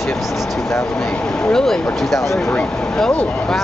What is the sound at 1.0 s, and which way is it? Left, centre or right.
Speech, centre.